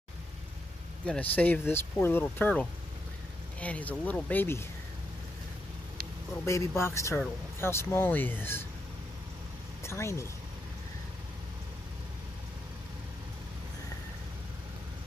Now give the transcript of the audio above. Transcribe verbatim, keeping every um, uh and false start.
I'm gonna save this poor little turtle. And he's a little baby. Little baby box turtle. Look how small he is. Tiny.